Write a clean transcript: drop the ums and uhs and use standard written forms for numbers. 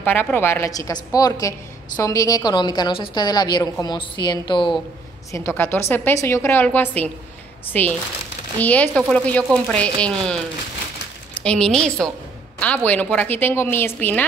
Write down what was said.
Para probarla, chicas, porque son bien económicas. No sé si ustedes la vieron, como 114 pesos, yo creo, algo así. Sí. Y esto fue lo que yo compré en Miniso. Ah, bueno, por aquí tengo mi espinaca.